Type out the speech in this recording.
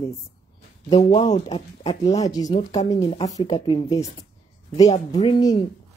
The world at large is not coming in Africa to invest. They are bringing.